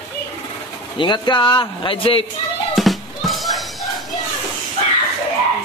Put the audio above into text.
Ingat ka ha. Ride safe.